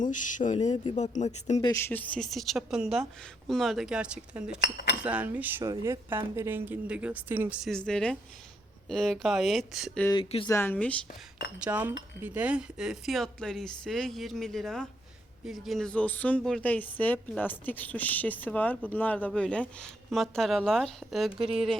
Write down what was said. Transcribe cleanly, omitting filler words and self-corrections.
Şöyle bir bakmak istedim. 500 cc çapında. Bunlar da gerçekten de çok güzelmiş. Şöyle pembe rengini de göstereyim sizlere. Gayet güzelmiş. Cam bir de fiyatları ise 20 lira. Bilginiz olsun. Burada ise plastik su şişesi var. Bunlar da böyle mataralar gri.